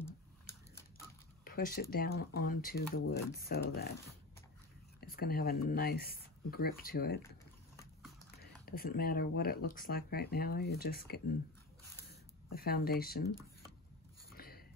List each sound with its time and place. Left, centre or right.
0.7 s typewriter: centre
1.4 s speech: left
5.0 s speech: left
8.6 s speech: left
12.5 s speech: left
14.3 s a sound: left